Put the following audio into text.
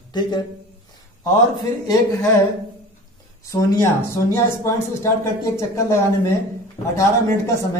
ठीक है। और फिर एक है सोनिया, सोनिया इस पॉइंट से स्टार्ट करती है, एक चक्कर लगाने में 18 मिनट का समय।